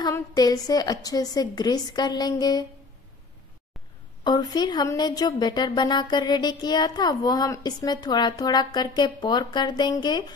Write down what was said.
हम तेल से अच्छे से ग्रीस कर लेंगे और फिर हमने जो बैटर बनाकर रेडी किया था वो हम इसमें थोड़ा थोड़ा करके पोर कर देंगे।